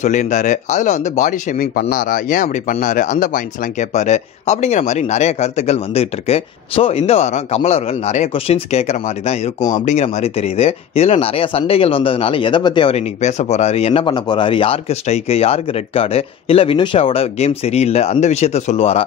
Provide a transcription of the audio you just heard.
சொல்லியிருந்தாரு, அதில் வந்து பாடி ஷேமிங் பண்ணாரா, ஏன் அப்படி பண்ணாரு, அந்த பாயிண்ட்ஸ் எல்லாம் கேட்பாரு அப்படிங்கிற மாதிரி நிறைய கருத்துக்கள் வந்துகிட்டு இருக்கு. ஸோ இந்த வாரம் கமல் அவர்கள் நிறைய கொஸ்டின்ஸ் கேட்குற மாதிரி தான் இருக்கும் அப்படிங்கிற மாதிரி தெரியுது. இதில் நிறைய சண்டைகள் வந்ததுனால எதை பற்றி அவர் இன்னைக்கு பேச போறாரு, என்ன பண்ண போறாரு, யாருக்கு ஸ்ட்ரைக்கு, யாருக்கு ரெட் கார்டு, இல்லை வினுஷாவோட கேம் சரியில்லை அந்த விஷயத்த சொல்லுவாரா?